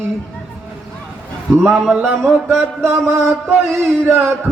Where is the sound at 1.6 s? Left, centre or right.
Centre.